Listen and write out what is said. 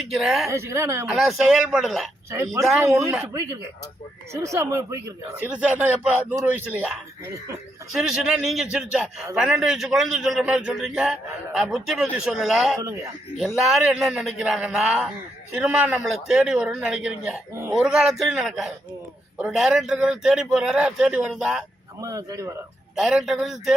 நேசிக்கிறேன். நேசிக்கிறேன் நான். ஆனா செயல்படல. இதுதான் உண்மை. போய்க்கிருக்கேன், சிறுசா போய்க்கிருக்கேன். சிறுசானா எப்ப 100 வயசுலயா? சிறுசுனா நீங்க சிரிச்சா 12 வயசு குழந்தை சொல்ற மாதிரி சொல்றீங்க. நான் புத்திமதி சொல்லல. சொல்லுங்க. எல்லாரும் என்ன நினைக்கிறாங்கன்னா சினிமா நம்மளை தேடி வரும்னு நினைக்கிறீங்க. ஒரு காலத்துலயும் நடக்காது. ஒரு டைரக்டர் தேடி போறாரா, தேடி வருதா? நம்ம தேடி வரோம். டைரக்டர்.